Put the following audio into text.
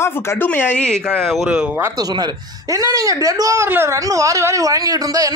கடுமையாகி ஒரு வார்த்தை சொன்னார். என்ன நீங்கள் டெட் ஓவரில் ரன் வாரி வாரி வாங்கிட்டு இருந்தா என்ன?